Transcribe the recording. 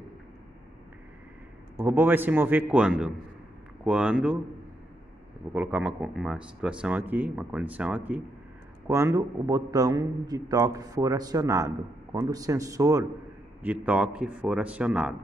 O robô vai se mover quando? Quando, eu vou colocar uma situação aqui, uma condição aqui, quando o botão de toque for acionado, quando o sensor de toque for acionado.